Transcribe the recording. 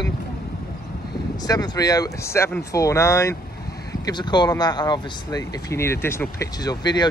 730 749. Give us a call on that, and obviously if you need additional pictures or videos.